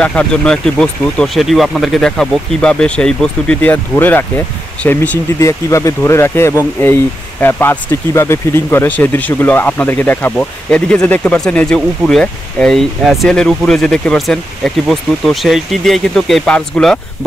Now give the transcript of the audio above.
রাখার জন্য একটি বস্তু, তো সেটিও আপনাদেরকে দেখাবো কিভাবে সেই বস্তুটি দিয়ে ধরে রাখে, সেই মেশিনটি দিয়ে কিভাবে ধরে রাখে এবং এই পার্টসটি কিভাবে ফিটিং করে সেই দৃশ্যগুলো আপনাদেরকে দেখাবো। এদিকে যে দেখতে পাচ্ছেন এই যে উপরে এই সেলের উপরে যে দেখতে পাচ্ছেন একটি বস্তু, তো সেইটি দিয়ে কিন্তু এই পার্টসগুলো।